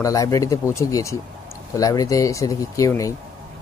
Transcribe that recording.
আমরা লাইব্রেরিতে পৌঁছে গিয়েছি। তো লাইব্রেরিতে এসে দেখি কেউ নেই।